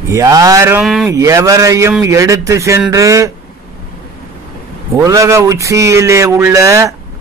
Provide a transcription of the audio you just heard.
யாரும் எவரையும் எடுத்து சென்று உலக உச்சியிலே உள்ள.